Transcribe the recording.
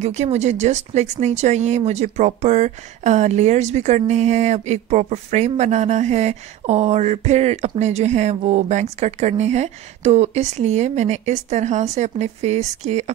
क्योंकि मुझे just flix नहीं चाहिए, मुझे प्रॉपर लेयर्स भी करने हैं, अब एक प्रॉपर फ्रेम बनाना है और फिर अपने जो हैं वो बैंग्स कट करने हैं। तो इसलिए मैंने इस तरह से अपने फेस के।